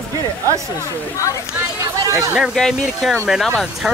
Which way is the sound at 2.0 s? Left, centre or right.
Right.